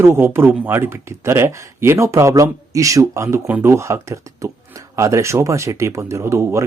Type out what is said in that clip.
ಒಬ್ಬರು ಮಾಡಿಬಿಟ್ಟಿದ್ದರೆ ಏನೋ problem issue ಅಂದುಕೊಂಡು ಆಗ್ತಿರ್ತಿತ್ತು. ಆದರೆ ಶೋಭಾ ಶೆಟ್ಟಿ ಬಂದಿರೋದು.